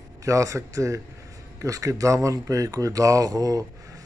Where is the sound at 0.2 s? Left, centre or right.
Right.